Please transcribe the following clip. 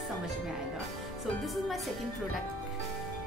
समझ में आएगा। So this is my second product.